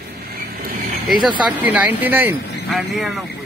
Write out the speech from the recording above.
এইসব শার্ট কি 99? হ্যাঁ, 99।